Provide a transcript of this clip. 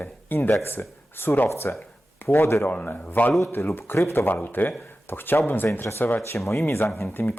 Indeksy, surowce, płody rolne, waluty lub kryptowaluty, to chciałbym zainteresować się moimi zamkniętymi.